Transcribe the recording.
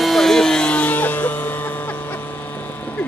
Pariu.